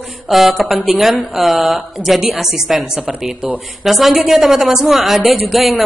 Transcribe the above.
kepentingan jadi asisten seperti itu. Nah, selanjutnya teman-teman semua ada juga yang